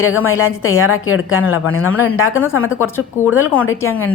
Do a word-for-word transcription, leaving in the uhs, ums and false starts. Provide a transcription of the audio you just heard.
ജീരക മൈലാഞ്ചി തയ്യാറാക്കി എടുക്കാനുള്ള പണി. നമ്മൾ ഉണ്ടാക്കുന്ന സമയത്ത് കുറച്ച് കൂടുതൽ ക്വാണ്ടിറ്റി അങ്ങ്.